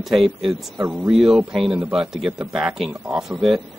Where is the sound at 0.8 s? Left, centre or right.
Right.